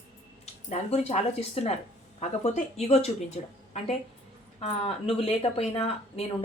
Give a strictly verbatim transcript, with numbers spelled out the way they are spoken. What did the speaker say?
దాని గురించి ఆలోచిస్తున్నారు. కాకపోతే ఈగో చూపించడం అంటే నువ్వు లేకపోయినా నేను.